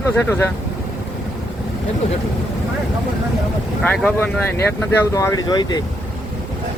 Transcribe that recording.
કેટલું સેટું છે? કેટલું છે? કાંઈ ખબર નહીં, નેટ નથી આવતું, આગળ જોઈ દે.